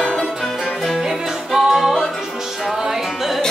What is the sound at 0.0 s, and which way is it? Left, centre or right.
Music, left.